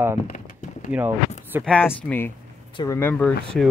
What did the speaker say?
you know, surpassed me to remember to